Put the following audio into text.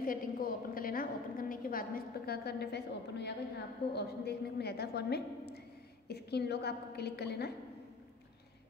Setting को open कर लेना। ओपन करने के बाद में इस प्रकार का इंटरफेस ओपन हो जाएगा। यहाँ आपको ऑप्शन देखने को मिल जाता है फ़ोन में स्क्रीन लॉक, आपको क्लिक कर लेना है।